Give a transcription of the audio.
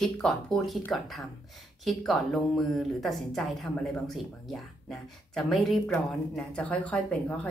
คิดก่อนพูดคิดก่อนทำคิดก่อนลงมือหรือตัดสินใจทำอะไรบางสิ่งบางอย่างนะจะไม่รีบร้อนนะจะค่อยๆเป็นค่อยๆ